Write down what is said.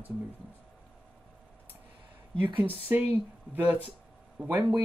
Movement. You can see that when we